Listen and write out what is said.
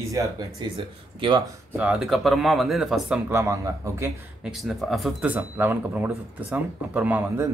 ஈஸியாக இருக்கும் எக்ஸசைஸ், ஓகேவா? ஸோ அதுக்கப்புறமா வந்து இந்த ஃபஸ்ட் சம்க்குலாம் வாங்க. ஓகே, நெக்ஸ்ட் இந்த ஃபிஃப்த்து சம், 11க்கு அப்புறம் கூட ஃபிஃப்த்து சம், அப்புறமா வந்து.